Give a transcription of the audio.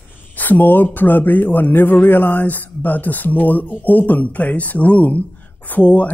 Small, probably, or never realized, but a small open place, room for